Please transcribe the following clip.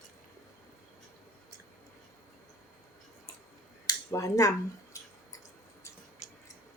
หวานนำ